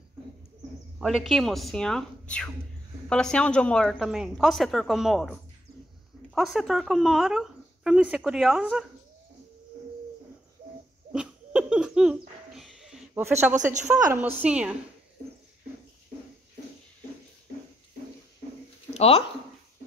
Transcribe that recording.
Olha aqui, mocinha, ó. Fala assim, onde eu moro também? Qual setor que eu moro? Qual setor que eu moro? Pra mim ser curiosa. Vou fechar você de fora, mocinha. Ó.